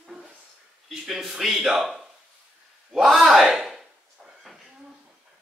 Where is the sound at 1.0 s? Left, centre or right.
Centre.